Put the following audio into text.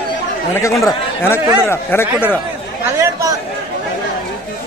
వెనకకుండరా, వెనక్కుండరా, వెనక్కుండరా.